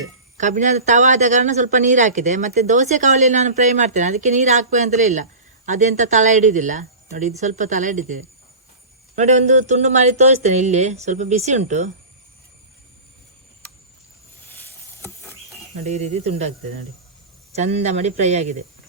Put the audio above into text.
ಕಬ್ಬಿಣದ ತವ ಆದ ಕಾರಣ ಸ್ವಲ್ಪ ನೀರು ಹಾಕಿದೆ. ಮತ್ತು ದೋಸೆ ಕಾವಲಿ ನಾನು ಫ್ರೈ ಮಾಡ್ತೇನೆ, ಅದಕ್ಕೆ ನೀರು ಹಾಕ್ಬೇಕು ಅಂತಲೇ ಇಲ್ಲ, ಅದೆಂತ ತಳ ಹಿಡಿಯುವುದಿಲ್ಲ. ನೋಡಿ, ಇದು ಸ್ವಲ್ಪ ತಳ ಹಿಡಿದಿದೆ. ನೋಡಿ, ಒಂದು ತುಂಡು ಮಾಡಿ ತೋರಿಸ್ತೇನೆ. ಇಲ್ಲಿ ಸ್ವಲ್ಪ ಬಿಸಿ ಉಂಟು ನೋಡಿ, ಈ ರೀತಿ ತುಂಡಾಗ್ತದೆ ನೋಡಿ, ಚಂದ ಮಾಡಿ ಫ್ರೈ ಆಗಿದೆ.